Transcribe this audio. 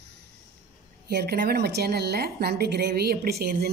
ஏற்கனவே நம்ம சேனலில் நண்டு கிரேவி எப்படி செய்கிறதுன்னு.